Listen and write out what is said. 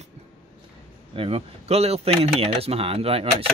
There we go. Got a little thing in here. There's my hand, right? So